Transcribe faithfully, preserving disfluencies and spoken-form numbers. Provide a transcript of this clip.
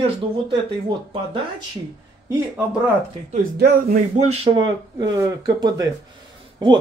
Между вот этой вот подачей и обраткой, то есть для наибольшего э, ка пэ дэ. Вот.